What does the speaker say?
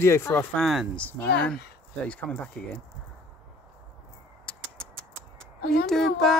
Video for our fans, man. Yeah, he's coming back again. What are you doing back?